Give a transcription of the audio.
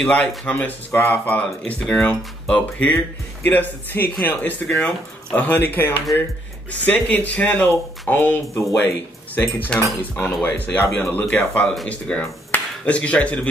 Like, comment, subscribe, follow the Instagram up here. Get us a 10K on Instagram, 100K on here. Second channel on the way. Second channel is on the way. So y'all be on the lookout, follow the Instagram. Let's get straight to the video.